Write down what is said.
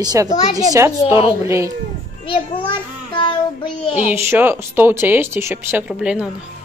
50 и 50, 100 рублей. Егор, 100 рублей. И еще 100 у тебя есть, еще 50 рублей надо.